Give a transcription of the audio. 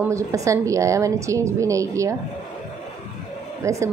मुझे पसंद भी आया, मैंने चेंज भी नहीं किया। वैसे।